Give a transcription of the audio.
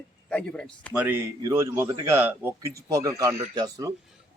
Thank you friends. మరి ఈరోజు మొదటగా ఒక kids programme conduct చేస్తున్నాం.